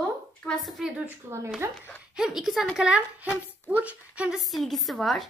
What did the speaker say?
Çünkü ben 07 uç kullanıyorum. Hem iki tane kalem hem uç hem de silgisi var.